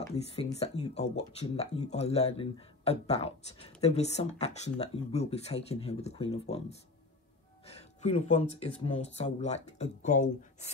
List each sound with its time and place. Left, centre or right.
0.1 s speech: left
7.6 s speech: left